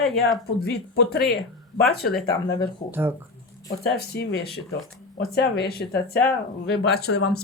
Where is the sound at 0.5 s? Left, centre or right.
Left.